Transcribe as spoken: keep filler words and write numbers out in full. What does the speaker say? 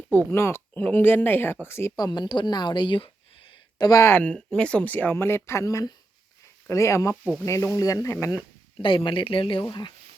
ปลูกนอกโรงเรือนได้ค่ะผักชีป้อมมันทนหนาวได้อยู่ แต่ว่าอั่นแม่สมสิเอาเมล็ดพันธุ์มัน ก็เลยเอามาปลูกในโรงเรือนให้มันได้เมล็ดเร็วๆค่ะ